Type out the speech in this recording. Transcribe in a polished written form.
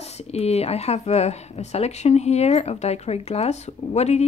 I have a selection here of dichroic glass. What it